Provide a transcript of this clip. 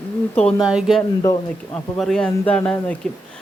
തോന്നായിക ഉണ്ടോ എന്ന് ചോദിക്കും. അപ്പോൾ പറയും എന്താണ് എന്ന് ചോദിക്കും.